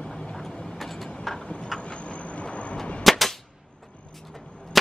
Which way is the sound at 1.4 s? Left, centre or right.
Left.